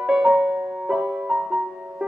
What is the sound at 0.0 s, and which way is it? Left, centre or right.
Music, centre.